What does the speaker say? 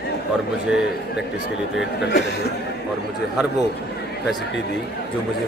और मुझे प्रैक्टिस के लिए प्रेरित करते रहे और मुझे हर वो फैसिलिटी दी जो मुझे।